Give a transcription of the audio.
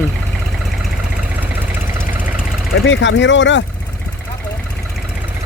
เดี๋ยวพี่ขับฮีโร่เด้อ ครับผม